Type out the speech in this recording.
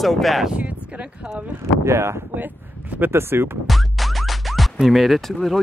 So bad. Parachute's going to come. Yeah. With the soup. We made it to Little